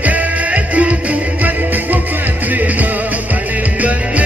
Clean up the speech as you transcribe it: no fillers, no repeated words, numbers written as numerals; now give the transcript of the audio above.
Ku ngumpet ngumpet rino paling.